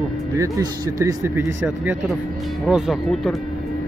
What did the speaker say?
2350 метров, Роза Хутор.